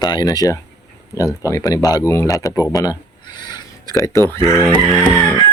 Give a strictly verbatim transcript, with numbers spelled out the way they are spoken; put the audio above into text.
Tahi na siya. Yan, kami panibagong lata porma na. Saka ito, yung.